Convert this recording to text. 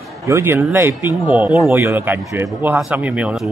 有一点类冰火菠萝油的感觉，不过它上面没有。